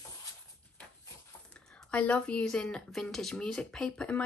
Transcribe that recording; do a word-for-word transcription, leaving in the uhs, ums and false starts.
I love using vintage music paper in my